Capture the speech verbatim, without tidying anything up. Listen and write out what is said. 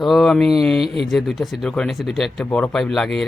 তো আমি এই যে দুইটা ছিদ্র করে নিয়েছি, দুইটা একটা বড় পাইপ লাগিয়ে।